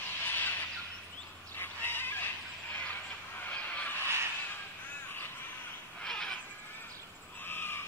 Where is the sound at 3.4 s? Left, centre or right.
Centre.